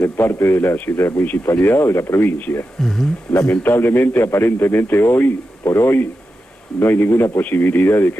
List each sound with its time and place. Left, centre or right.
0.0 s a man's voice: left
2.8 s speech: centre
3.4 s a man's voice: left